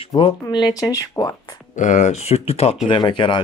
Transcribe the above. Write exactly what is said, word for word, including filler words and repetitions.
Bu Mlečen škort. e, sütlü tatlı demek herhalde.